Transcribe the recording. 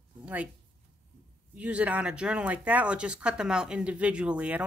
Like use it on a journal like that, or just cut them out individually. I don't